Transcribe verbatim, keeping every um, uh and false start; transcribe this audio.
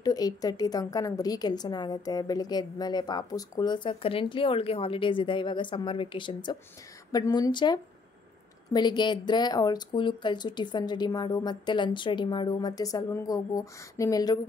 To eight thirty ತನಕ ನಂಗೆ ಬರೀ ಕೆಲಸನೇ ಆಗುತ್ತೆ. ಬೆಳಿಗ್ಗೆ ಎದ್ಮೇಲೆ ಪಾಪು ಸ್ಕೂಲು ಸಹ ಕರೆಂಟ್ಲಿ ಅವಳಿಗೆ ಹಾಲಿಡೇಸ್ ಇದೆ ಇವಾಗ, summer vacations. But ಮುಂಚೆ ಬೆಳಿಗ್ಗೆ ಎದ್ದರೆ ಅವಳು ಸ್ಕೂಲಿಗೆ ಕಳಿಸು, ಟಿಫನ್ ರೆಡಿ ಮಾಡು, ಮತ್ತು ಲಂಚ್ ರೆಡಿ ಮಾಡು, ಮತ್ತು ಸಲೂನ್ಗೆ ಹೋಗು, ನಿಮ್ಮೆಲ್ರಿಗೂ.